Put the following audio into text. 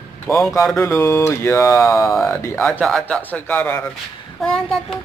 Bongkar dulu. Ya, diacak-acak sekarang.